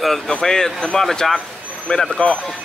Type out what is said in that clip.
កាហ្វេមកចាកមានតែតក។